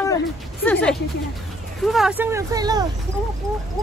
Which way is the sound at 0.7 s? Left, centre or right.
Centre.